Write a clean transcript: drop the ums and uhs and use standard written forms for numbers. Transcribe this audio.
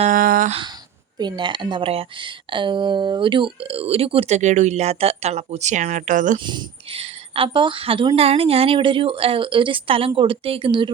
പിന്നെ എന്താ പറയുക, ഒരു കുരുത്തക്കേടും ഇല്ലാത്ത തള്ളപ്പൂച്ചയാണ് കേട്ടോ അത്. അപ്പോൾ അതുകൊണ്ടാണ് ഞാനിവിടെ ഒരു സ്ഥലം കൊടുത്തേക്കുന്നത്. ഒരു.